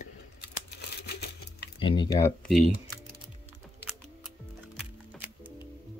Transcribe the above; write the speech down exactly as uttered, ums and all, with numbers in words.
And you got the